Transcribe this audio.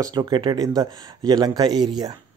Located in the Yelahanka area.